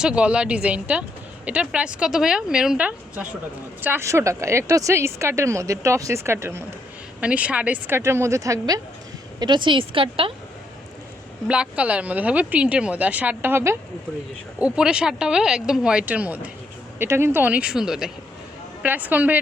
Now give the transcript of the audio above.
হচ্ছে গলা ডিজাইনটা। এটার প্রাইস কত ভাইয়া মেরুনটা? 400 টাকা মাত্র। 400 টাকা। একটা হচ্ছে স্কার্টের মধ্যে, টপস স্কার্টের মধ্যে, মানে শার্ট স্কার্টের মধ্যে থাকবে। এটা হচ্ছে স্কার্টটা ব্ল্যাক কালারের মধ্যে থাকবে, প্রিন্টের মধ্যে। আর শার্টটা হবে উপরে যে শার্ট, উপরে শার্টটা হবে একদম হোয়াইটের মধ্যে। এটা কিন্তু অনেক সুন্দর দেখেন। প্রাইস কোন ভাই?